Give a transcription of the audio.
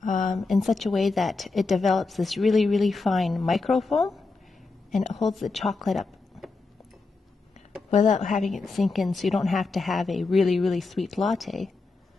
In such a way that it develops this really, really fine microfoam, and it holds the chocolate up without having it sink in, so you don't have to have a really, really sweet latte.